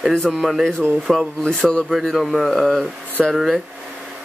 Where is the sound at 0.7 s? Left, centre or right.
Centre.